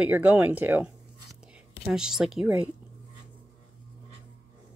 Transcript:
But you're going to. I was just like, you right.